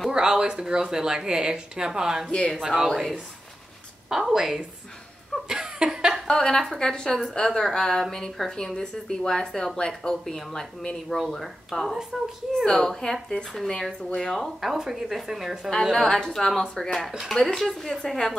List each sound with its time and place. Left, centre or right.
0.1 s speech: centre
2.3 s speech: centre
2.6 s speech: centre
4.1 s speech: centre
5.5 s a sound: centre
6.2 s a woman's voice: centre
12.5 s a woman's voice: centre
14.3 s speech: centre
15.8 s speech: centre
16.1 s a woman's voice: centre